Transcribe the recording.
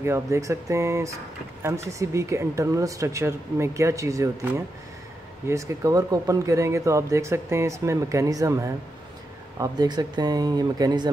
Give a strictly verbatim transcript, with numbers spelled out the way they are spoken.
आप देख सकते हैं इस M C C B के इंटरनल स्ट्रक्चर में क्या चीज़ें होती हैं। ये इसके कवर को ओपन करेंगे तो आप देख सकते हैं इसमें मैकेनिज़्म है। आप देख सकते हैं ये मैकेनिज़्म।